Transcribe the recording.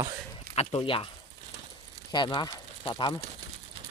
A to ja. Siema, co tam?